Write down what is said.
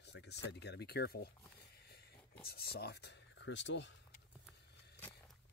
Like I said, you got to be careful. It's a soft crystal.